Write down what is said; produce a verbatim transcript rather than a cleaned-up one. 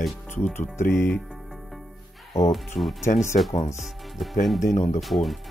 Like two to three or to ten seconds depending on the phone.